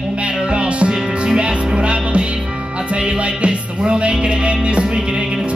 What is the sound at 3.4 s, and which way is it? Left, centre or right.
Music, right.